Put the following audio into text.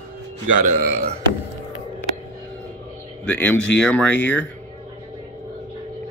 You got the MGM right here.